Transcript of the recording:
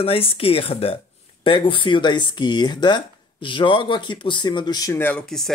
Na esquerda. Pego o fio da esquerda, jogo aqui por cima do chinelo que